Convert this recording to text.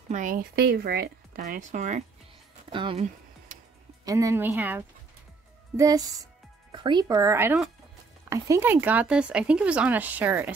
My favorite dinosaur. And then we have this creeper. I think I got this. I think it was on a shirt. I